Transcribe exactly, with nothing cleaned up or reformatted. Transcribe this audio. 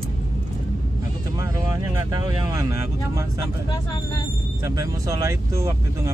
Aku cuma rumahnya nggak tahu yang mana. Aku cuma Yang mentok sampai sebelah sana. Sampai musola itu waktu itu.